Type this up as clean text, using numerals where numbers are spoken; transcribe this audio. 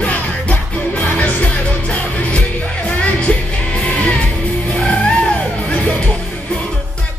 Rock around and settle down the chicken. Chicken. It's a.